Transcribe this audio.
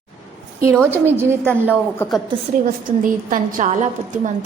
ఈరోజు మీ జీవితంలో ఒక కొత్త స్త్రీ వస్తుంది. తను చాలా బుద్ధిమంతురాలు.